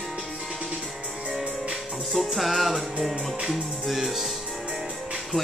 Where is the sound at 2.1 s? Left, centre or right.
Centre.